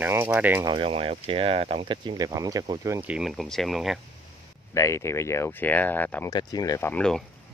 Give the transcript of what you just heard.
Nắng quá đen, hồi ra ngoài Út sẽ tổng kết chiến lợi phẩm cho cô chú anh chị mình cùng xem luôn ha. Đây thì bây giờ Út sẽ tổng kết chiến lợi phẩm luôn.